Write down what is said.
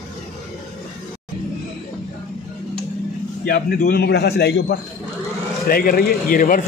ये आपने 2 नंबर पर रखा सिलाई के ऊपर, सिलाई कर रही है, ये रिवर्स।